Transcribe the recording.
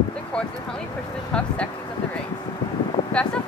The course and helped me push through the tough sections of the race. Best of